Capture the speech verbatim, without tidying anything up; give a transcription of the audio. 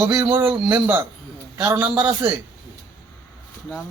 কবির মোড়ল মেম্বার, কারো নাম্বার আছে?